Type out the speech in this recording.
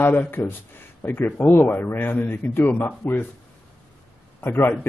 Because they grip all the way around and you can do them up with a great big